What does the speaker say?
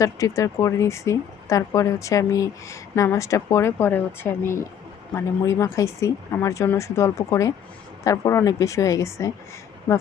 টিফতার করে নিছি। তারপরে হচ্ছে আমি নামাজটা পড়ে পরে হচ্ছে আমি মানে মুড়ি মাখাইছি আমার জন্য শুধু অল্প করে, তারপর অনেক বেশি হয়ে গেছে।